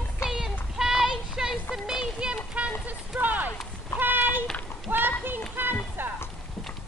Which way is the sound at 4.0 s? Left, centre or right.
Right.